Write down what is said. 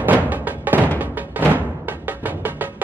(no speech)